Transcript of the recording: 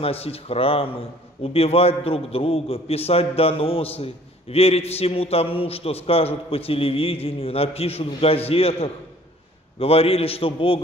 Сносить храмы, убивать друг друга, писать доносы, верить всему тому, что скажут по телевидению, напишут в газетах. Говорили, что Бога